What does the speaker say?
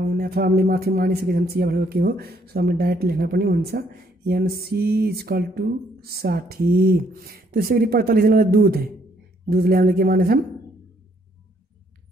अथवा हामीले माथि मानिसकेका छौँ चिया भनेको के हो। सो हामीले डाइरेक्ट लेख्न पनि हुन्छ NC equal to 60। त्यसै गरी 45 जनालाई दुधले हामीले के मानेछौँ?